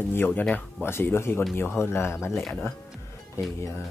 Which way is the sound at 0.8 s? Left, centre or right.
Left.